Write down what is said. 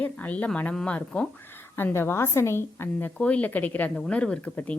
நல்ல மணமாக இருக்கும். அந்த வாசனை, அந்த கோயிலில் கிடைக்கிற அந்த உணர்வு இருக்குது பார்த்தீங்களா.